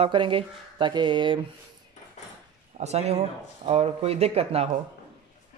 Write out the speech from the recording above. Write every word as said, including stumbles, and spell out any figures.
करेंगे ताकि आसानी हो और कोई दिक्कत ना हो।